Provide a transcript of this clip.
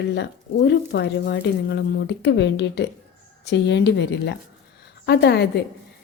ഉള്ള ഒരു പരിപാടി നിങ്ങൾ മുടിക്ക് വേണ്ടിയിട്ട് ചെയ്യേണ്ടി വരില്ല. അതായത്